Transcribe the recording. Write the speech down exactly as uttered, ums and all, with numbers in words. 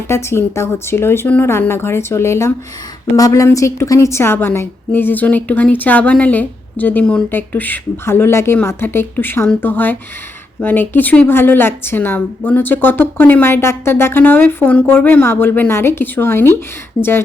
একটা চিন্তা হচ্ছিলো, ওই জন্য রান্নাঘরে চলে এলাম। ভাবলাম যে একটুখানি চা বানাই, নিজের জন্য একটুখানি চা বানালে যদি মনটা একটু ভালো লাগে, মাথাটা একটু শান্ত হয়। মানে কিছুই ভালো লাগছে না, মনে হচ্ছে কতক্ষণে মায়ের ডাক্তার দেখানো হবে, ফোন করবে, মা বলবে না রে কিছু হয়নি, যা।